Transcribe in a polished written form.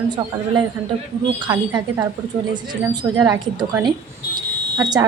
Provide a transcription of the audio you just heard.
সকালবেলা এখানটা পুরো খালি থাকে। তারপর চলে এসেছিলাম সোজা রাখির দোকানে। আর